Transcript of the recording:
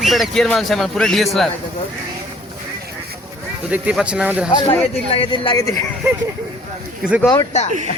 এটা কি এর মানুষ আমার পুরো DSLR। তো দেখতেই পাচ্ছেন আমাদের হাসি লাগিয়ে দিন, লাগিয়ে দিন, লাগিয়ে দিন। কিছু কমটা।